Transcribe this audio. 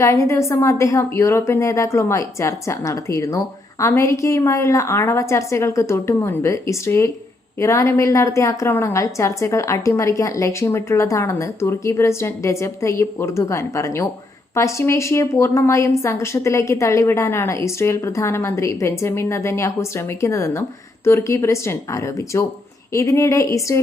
കഴിഞ്ഞ ദിവസം അദ്ദേഹം യൂറോപ്യൻ നേതാക്കളുമായി ചർച്ച നടത്തിയിരുന്നു. അമേരിക്കയുമായുള്ള ആണവ ചർച്ചകൾക്ക് തൊട്ടുമുൻപ് ഇസ്രയേൽ ഇറാനുമേൽ നടത്തിയ ആക്രമണങ്ങൾ ചർച്ചകൾ അട്ടിമറിക്കാൻ ലക്ഷ്യമിട്ടുള്ളതാണെന്ന് തുർക്കി പ്രസിഡന്റ് രജബ് തയ്യിബ് ഉർദുഗാൻ പറഞ്ഞു. പശ്ചിമേഷ്യയെ പൂർണ്ണമായും സംഘർഷത്തിലേക്ക് തള്ളിവിടാനാണ് ഇസ്രയേൽ പ്രധാനമന്ത്രി ബെഞ്ചമിൻ നെതന്യാഹു ശ്രമിക്കുന്നതെന്നും തുർക്കി പ്രസിഡന്റ് ആരോപിച്ചു. ഇതിനിടെ ഇസ്രയേൽ